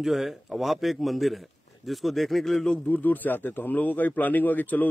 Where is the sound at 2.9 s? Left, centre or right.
Left.